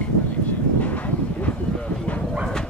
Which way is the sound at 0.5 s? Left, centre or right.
Left.